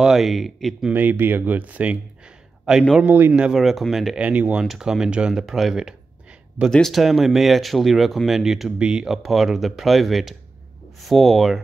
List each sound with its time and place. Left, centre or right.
0.0 s speech: centre
0.9 s speech: right
3.1 s speech: right
3.5 s speech: centre
4.2 s speech: right
4.6 s speech: centre
6.6 s speech: right
6.9 s speech: centre
9.1 s speech: centre